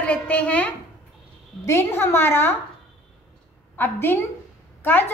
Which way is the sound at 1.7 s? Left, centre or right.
Left.